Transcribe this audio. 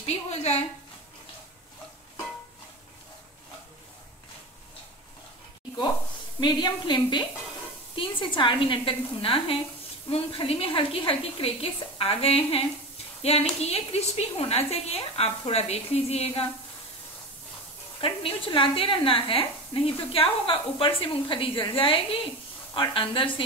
हो जाए। को मीडियम फ्लेम पे 3 से 4 मिनट तक भूना है। मूंगफली में हल्की हल्की क्रेकेस आ गए हैं, यानी कि ये क्रिस्पी होना चाहिए। आप थोड़ा देख लीजिएगा। कंटिन्यू चलाते रहना है, नहीं तो क्या होगा, ऊपर से मूंगफली जल जाएगी और अंदर से।